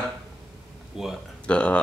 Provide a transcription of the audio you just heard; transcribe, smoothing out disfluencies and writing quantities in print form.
What? The